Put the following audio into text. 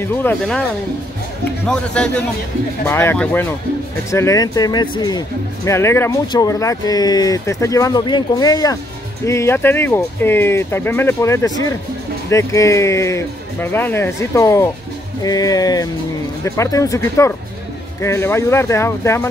Dudas de nada. No, gracias a Dios no. Vaya, qué bueno. Excelente, Messi. Me alegra mucho, ¿verdad? Que te estés llevando bien con ella. Y ya te digo, tal vez me le podés decir de que, ¿verdad? Necesito de parte de un suscriptor que le va a ayudar. Déjame.